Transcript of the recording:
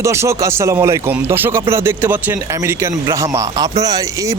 দর্শক আসসালামু আলাইকুম। দর্শক আপনারা দেখতে পাচ্ছেন আমেরিকান ব্রাহ্মা। আপনারা এই